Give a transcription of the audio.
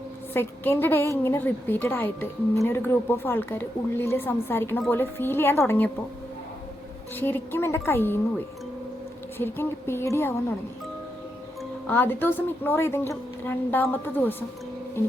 Second day ഇങ്ങനെ repeated ആയിട്ട് ഇങ്ങനെ ഒരു ഗ്രൂപ്പ് ഓഫ് ആൾക്കാർ ഉള്ളിൽ സംസാരിക്കണ പോലെ ഫീൽ ചെയ്യാൻ തുടങ്ങിയപ്പോൾ ശരിക്കും എന്റെ കയ്യിൽ നിന്ന് പോയി. ശരിക്കും എനിക്ക് പേടിയാവാൻ തുടങ്ങി. ആദ്യത്തെ ദിവസം ഇഗ്നോർ ചെയ്തെങ്കിലും രണ്ടാമത്തെ ദിവസം.